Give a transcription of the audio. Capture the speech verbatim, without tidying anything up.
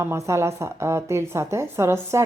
મસાલા તેલ સાથે સરસ સેટ.